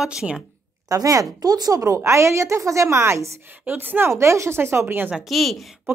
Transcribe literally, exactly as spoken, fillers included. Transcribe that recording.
Tá vendo? Tudo sobrou. Aí ele ia até fazer mais. Eu disse, não, deixa essas sobrinhas aqui, porque